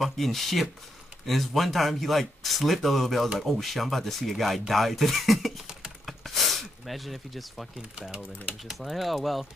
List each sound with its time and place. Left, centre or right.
0.0 s speech: centre
6.0 s a sound: centre
8.1 s speech: right
8.8 s speech: centre